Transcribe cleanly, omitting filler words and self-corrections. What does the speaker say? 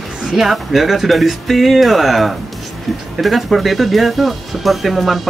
Siap. Ya kan sudah di steel lah. Itu kan seperti itu, dia tuh seperti memanfaatkan.